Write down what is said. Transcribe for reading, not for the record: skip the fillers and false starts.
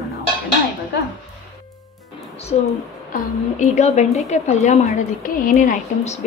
ಓಕೆನಾ? ಇವಾಗ ಸೊ ಈಗ ಬೆಂಡೆಕಾಯಿ ಪಲ್ಯ ಮಾಡೋದಕ್ಕೆ ಏನೇನು ಐಟಮ್ಸ್.